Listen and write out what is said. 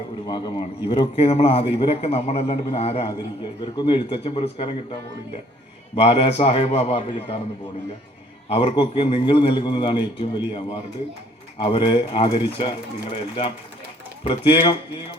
ഒരു ഭാഗമാണ്. ഇവരൊക്കെ ഇവരൊക്കെ നമ്മളല്ലാണ്ട് പിന്നെ ആരാ ആദരിക്കുക? ഇവർക്കൊന്നും എഴുത്തച്ഛൻ പുരസ്കാരം കിട്ടാൻ പോണില്ല, ബാലാസാഹേബ് അവാർഡ് കിട്ടാനൊന്നും പോണില്ല. അവർക്കൊക്കെ നിങ്ങൾ നൽകുന്നതാണ് ഏറ്റവും വലിയ അവാർഡ്. അവരെ ആദരിച്ച നിങ്ങളെല്ലാം പ്രത്യേകം.